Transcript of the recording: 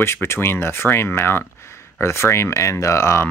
Between the frame mount, or the frame and the